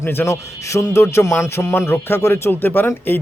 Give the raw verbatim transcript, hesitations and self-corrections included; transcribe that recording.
আপনি যেন সৌন্দর্য মান সম্মান রক্ষা করে চলতে পারেন এই।